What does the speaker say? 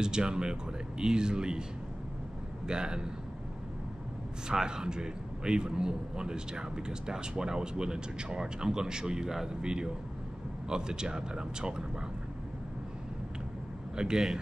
This gentleman could have easily gotten 500 or even more on this job because that's what I was willing to charge. I'm going to show you guys a video of the job that I'm talking about. Again,